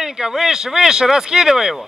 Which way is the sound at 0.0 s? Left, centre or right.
Centre.